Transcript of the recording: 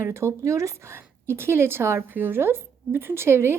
Topluyoruz. 2 ile çarpıyoruz. Bütün çevreyi.